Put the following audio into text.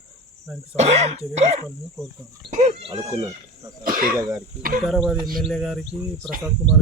దానికి సంబంధించిన చర్య తీసుకోవాలని కోరుతున్నాం. అనుకున్నారు గారికి, వికారాబాద్ ఎమ్మెల్యే గారికి, ప్రసాద్ కుమార్.